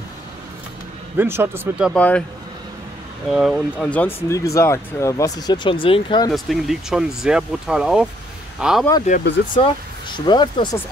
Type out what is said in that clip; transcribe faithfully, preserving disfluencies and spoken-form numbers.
Windschott ist mit dabei. Und ansonsten, wie gesagt, was ich jetzt schon sehen kann, das Ding liegt schon sehr brutal auf. Aber der Besitzer schwört, dass das